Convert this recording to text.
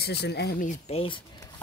This is an enemy's base.